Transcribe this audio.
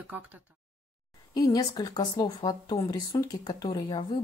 Как-то так. И несколько слов о том рисунке, который я выбрала.